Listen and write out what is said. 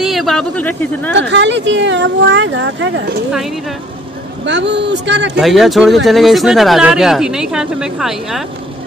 ये बाबू को रखे थे ना। तो खा लीजिए, अब वो आएगा खाएगा अभी। खा ही नहीं रहा। बाबू उसका रखे। भैया छोड़ के चले गए इसलिए नाराज है क्या? थी नहीं खाया तो मैं खाई।